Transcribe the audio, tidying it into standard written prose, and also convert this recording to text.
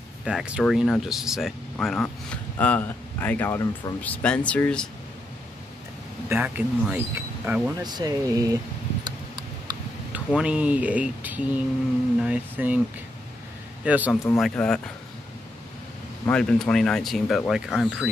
Backstory, you know, just to say, why not? I got him from Spencer's back in, like, I want to say 2018, I think. Yeah, something like that. Might have been 2019, but, like, I'm pretty